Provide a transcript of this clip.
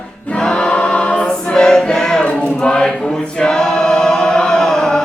Нас веде у майбуття.